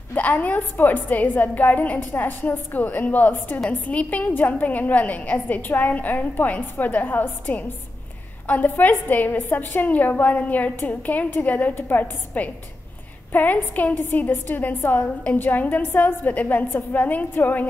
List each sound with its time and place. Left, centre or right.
0.1 s a woman's voice: left